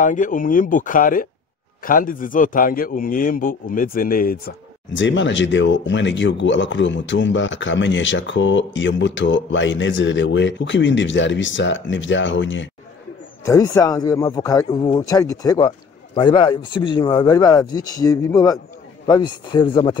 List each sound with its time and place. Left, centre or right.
0.0 s a man's voice: left
13.5 s speech: centre